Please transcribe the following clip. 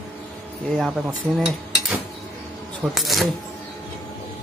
ये यहाँ पे मशीन है छोटी वाली।